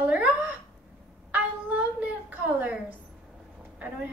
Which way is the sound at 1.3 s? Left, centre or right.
Right.